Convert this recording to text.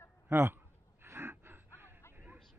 Oh.